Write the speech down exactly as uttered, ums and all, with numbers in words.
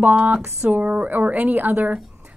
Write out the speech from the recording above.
Box or, or any other.